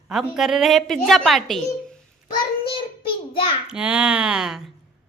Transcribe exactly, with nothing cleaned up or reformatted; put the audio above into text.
हम कर रहे हैं pizza party. Paneer pizza. हाँ.